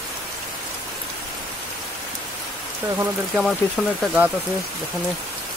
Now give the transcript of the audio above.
তো এখন ওদেরকে আমার পেছনে একটা গাছ আছে যেখানে।